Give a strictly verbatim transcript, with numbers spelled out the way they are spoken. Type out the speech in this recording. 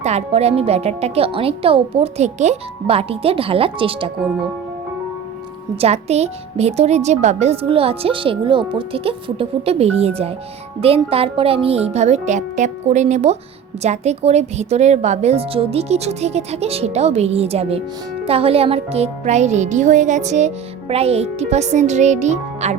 তারপরে আমি ব্যাটারটাকে অনেকটা ওপর থেকে বাটিতে ঢালার চেষ্টা করব, যাতে ভেতরের যে বাবলসগুলো আছে সেগুলো ওপর থেকে ফুটে ফুটে বেরিয়ে যায়। দেন তারপরে আমি এইভাবে ট্যাপ ট্যাপ করে নেব, যাতে করে ভেতরের বাবলস যদি কিছু থেকে থাকে সেটাও বেরিয়ে যাবে। তাহলে আমার কেক প্রায় রেডি হয়ে গেছে, প্রায় eighty percent ready. আর।